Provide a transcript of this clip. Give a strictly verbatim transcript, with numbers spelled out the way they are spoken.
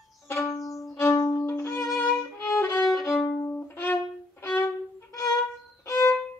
(no speech)